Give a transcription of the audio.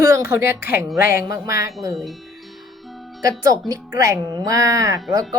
รื่องเขาเนี่ยแข็งแรงมากๆเลย กระจกนี่แกร่งมากแล้วก็